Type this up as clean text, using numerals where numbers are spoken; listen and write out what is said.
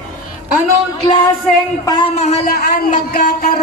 Anong klaseng pamahalaan magkakaroon?